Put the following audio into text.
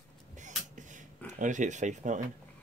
I want to see its face melting.